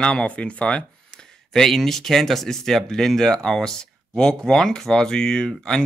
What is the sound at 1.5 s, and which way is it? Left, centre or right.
Speech, centre.